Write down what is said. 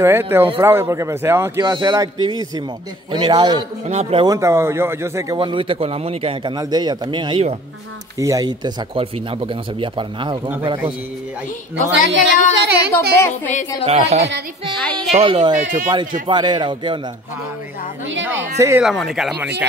Este es un fraude porque pensábamos que iba a ser activísimo. Y mira, una pregunta, yo sé que vos anduviste con la Mónica en el canal de ella también, ahí va. Ajá. Y ahí te sacó al final porque no servías para nada. ¿Cómo fue la cosa? No, o sea que la van a hacer dos veces. Que lo era diferente. Solo chupar y chupar era, ¿o qué onda? Sí, la Mónica.